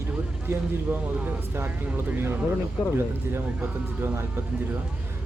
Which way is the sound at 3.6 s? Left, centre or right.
Right.